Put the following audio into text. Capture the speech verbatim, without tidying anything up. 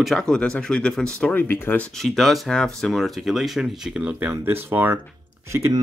Ochako, that's actually a different story because she does have similar articulation. She can look down this far. She can